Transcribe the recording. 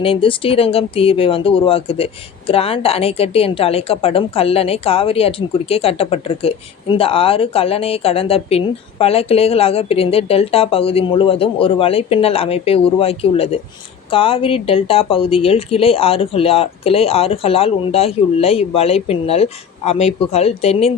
இணைந்து ஸ்ரீரங்கம் தீவை வந்து உருவாக்குது. கிராண்ட் அணைக்கட்டு என்று அழைக்கப்படும் கல்லணை காவிரி ஆற்றின் குறுக்கே கட்டப்பட்டிருக்கு. இந்த ஆறு கல்லணையை கடந்த பின் பல கிளைகளாக பிரிந்து டெல்டா பகுதி முழுவதும் ஒரு வலைப்பின்னல் அமைப்பை உருவாக்கி உள்ளது. காவிரி டெல்டா பகுதியில் கிளை ஆறுகளால் உண்டாகியுள்ள இவ்வலைப்பின்னல் அமைப்புகள் தென்னிந்திய.